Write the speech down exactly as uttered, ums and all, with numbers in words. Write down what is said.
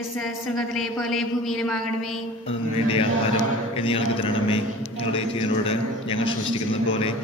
സ്വർഗത്തിലെ പോലെ ഭൂമിയിലുമാകണമേ. അന്നു വേണ്ടിയ ആഹാരം ഇന്ന് ഞങ്ങൾക്ക് തരണമേ. ഞങ്ങളുടെ തെറ്റിനോട് ഞങ്ങൾ ക്ഷമിച്ചിരിക്കുന്നത് പോലെ.